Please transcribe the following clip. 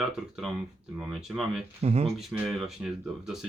Którą w tym momencie mamy, mogliśmy właśnie w dosyć